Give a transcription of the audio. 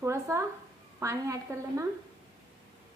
थोड़ा सा पानी ऐड कर लेना।